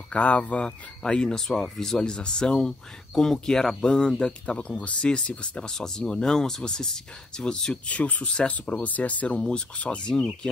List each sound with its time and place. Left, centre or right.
0.1 s speech: left
7.9 s speech: left